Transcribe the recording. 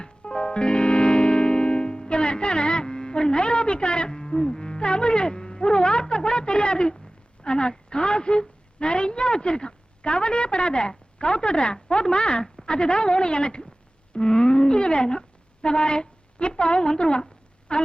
இவன் இருக்கான ஒரு நைரோபிக்காரன், தமிழ் ஒரு வார்த்தை கூட தெரியாது. ஆனா காசு நிறைய வச்சிருக்கான். கவலையே படாத, கவுத்துடுற போதுமா? அதுதான் வேணும் எனக்கு. இது வேணாம். இந்த பாரு, இப்ப அவன் வந்துருவான்.